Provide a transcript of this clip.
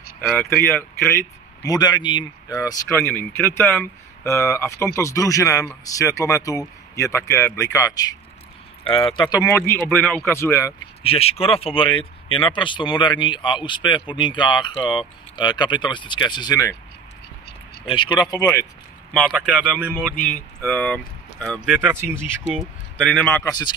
Který je kryt moderním skleněným krytem a v tomto sdruženém světlometu je také blikač. Tato módní oblina ukazuje, že Škoda Favorit je naprosto moderní a uspěje v podmínkách kapitalistické ciziny. Škoda Favorit má také velmi módní větrací mřížku, který nemá klasický